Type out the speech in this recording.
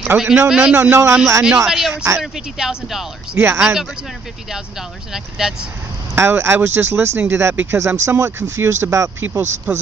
Oh, no, I'm not. Anybody over $250,000. Yeah, over $250,000, and that's. I was just listening to that because I'm somewhat confused about people's position.